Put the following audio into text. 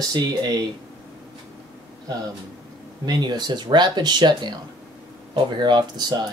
See a menu that says rapid shutdown over here off to the side.